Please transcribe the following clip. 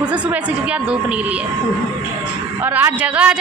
सुबह से, क्योंकि आज धूप निकली है। और आज जगह।